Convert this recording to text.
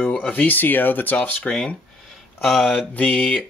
A VCO that's off screen. The